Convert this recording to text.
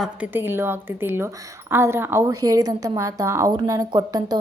ಆಗ್ತೈತೆ ಇಲ್ಲೋ, ಆಗ್ತೈತೆ ಇಲ್ಲೋ. ಆದ್ರೆ ಅವ್ರು ಹೇಳಿದಂಥ ಮಾತು, ಅವ್ರು ನನಗೆ ಕೊಟ್ಟಂಥ.